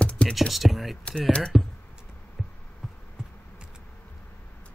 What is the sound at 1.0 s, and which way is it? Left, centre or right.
Speech, centre.